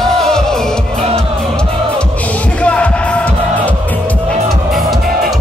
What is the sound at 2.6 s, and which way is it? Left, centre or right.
Music, centre.